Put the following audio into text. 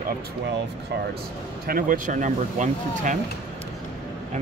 Of 12 cards, 10 of which are numbered 1 through 10. And